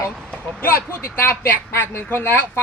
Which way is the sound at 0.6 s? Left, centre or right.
Left.